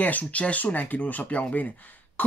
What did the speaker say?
È successo, neanche noi lo sappiamo bene.